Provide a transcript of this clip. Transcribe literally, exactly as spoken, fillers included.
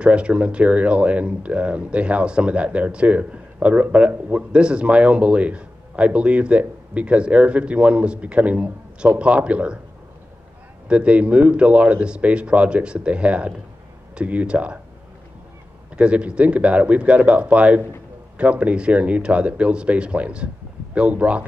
Terrestrial material, and um, they house some of that there too. But, but this is my own belief. I believe that because Area fifty-one was becoming so popular, that they moved a lot of the space projects that they had to Utah. Because if you think about it, we've got about five companies here in Utah that build space planes, build rockets.